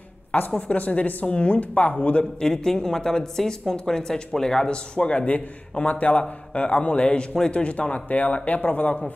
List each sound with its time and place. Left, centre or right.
0.6 s a woman's voice: left
2.4 s a woman's voice: centre; by 9.1 s left